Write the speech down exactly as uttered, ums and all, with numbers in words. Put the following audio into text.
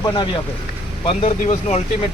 બનાવી આપે. પંદર દિવસનું અલ્ટિમેટમ.